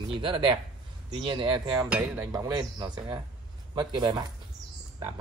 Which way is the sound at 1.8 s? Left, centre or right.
Centre.